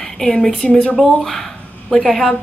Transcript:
and makes you miserable like I have.